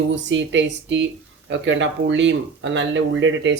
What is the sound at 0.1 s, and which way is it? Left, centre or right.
Speech, right.